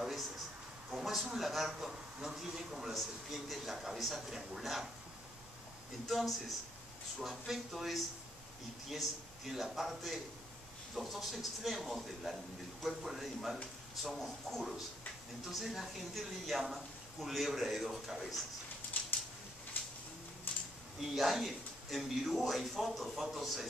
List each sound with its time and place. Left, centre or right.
0.9 s speech: centre
6.0 s speech: centre
19.7 s a sound: left
21.0 s speech: centre